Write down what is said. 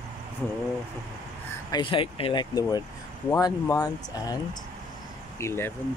Oh, I like the word 1 month and 11.